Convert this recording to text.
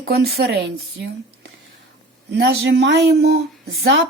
Конференцію. Нажимаємо.